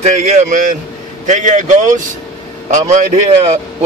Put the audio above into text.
Take care, man. Take care, Ghost. I'm right here.